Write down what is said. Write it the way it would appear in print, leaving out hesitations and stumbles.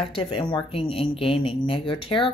Active and working and gaining. Now, your tarot